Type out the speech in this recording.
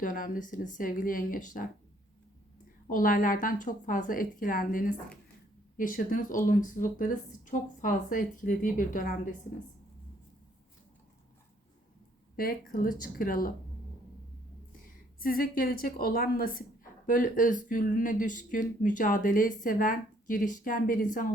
Dönemdesiniz sevgili yengeçler. Olaylardan çok fazla etkilendiğiniz, yaşadığınız olumsuzlukları sizi çok fazla etkilediği bir dönemdesiniz. Ve Kılıç Kralı. Size gelecek olan nasip böyle özgürlüğüne düşkün, mücadeleyi seven, girişken bir insan.